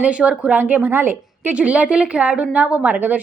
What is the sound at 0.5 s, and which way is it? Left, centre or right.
A woman's voice, right.